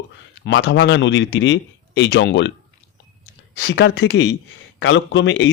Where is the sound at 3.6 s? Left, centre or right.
Left.